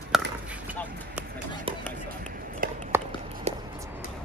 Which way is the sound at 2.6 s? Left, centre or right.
Right.